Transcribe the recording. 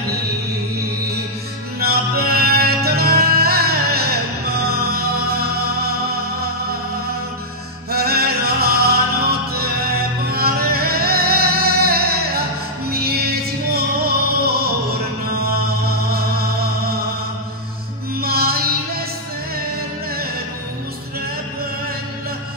A Betlemme e la notte parea mezzogiorno, ma le stelle lustre belle.